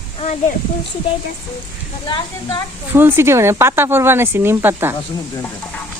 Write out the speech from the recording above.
আমাদের ফুল ছিটাইতাছে। ফুল সিটে মানে পাতা পর বানাইছি, নিম পাতা।